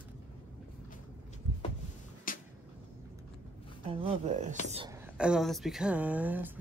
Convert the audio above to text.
I love this. I love this because